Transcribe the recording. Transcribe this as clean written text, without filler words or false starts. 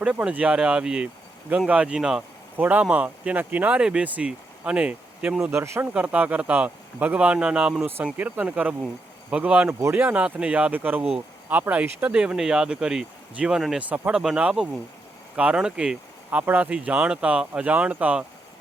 આપણે પણ જ્યારે આવીએ, ગંગાજીના ખોડામાં તેના કિનારે બેસી અને તેમનું દર્શન કરતાં કરતાં ભગવાનના નામનું સંકીર્તન કરવું, ભગવાન ભોળિયાનાથને યાદ કરવો, આપણા ઈષ્ટદેવને યાદ કરી જીવનને સફળ બનાવવું. કારણ કે આપણાથી જાણતા અજાણતા.